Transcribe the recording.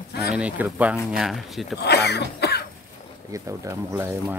Nah, ini gerbangnya di depan. Kita udah mulai.